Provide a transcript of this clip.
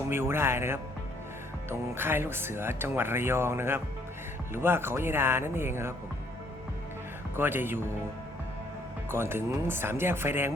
มวิวได้นะครับ ตรงค่ายลูกเสือจังหวัดระยองนะครับ หรือว่าเขายายดานั่นเองครับผม ก็จะอยู่ ก่อนถึงสามแยกไฟแดง